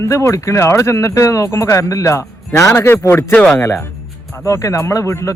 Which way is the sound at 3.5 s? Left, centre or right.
Left.